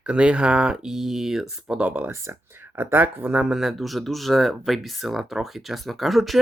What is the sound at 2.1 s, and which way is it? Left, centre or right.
Speech, right.